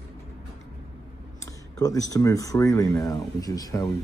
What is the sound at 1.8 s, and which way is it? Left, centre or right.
Speech, centre.